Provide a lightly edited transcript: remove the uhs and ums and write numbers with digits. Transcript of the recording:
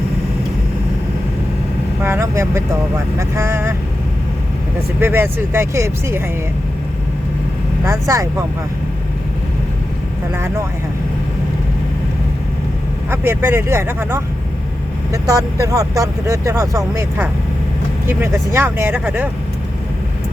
พาน้องแบมไปต่อบัตรนะคะ แล้วก็สิไปแวะซื้อไก่ KFC ให้ ร้านไส้พร้อมค่ะ ตลาดน้อยค่ะ อัปเดตไปเรื่อยๆนะคะเนาะ จะตอนจนหอดตอนเดินจนหอด2 เมตรค่ะ คลิปนี้ก็สิยาวแน่นะคะเด้อ